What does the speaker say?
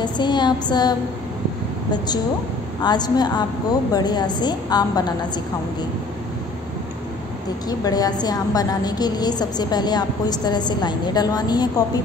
कैसे हैं आप सब बच्चों? आज मैं आपको बड़े आ से आम बनाना सिखाऊंगी। देखिए, बड़े आ से आम बनाने के लिए सबसे पहले आपको इस तरह से लाइनें डलवानी है कॉपी।